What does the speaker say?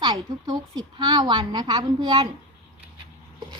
ใส่ทุกๆ 15 วันนะคะเพื่อนๆ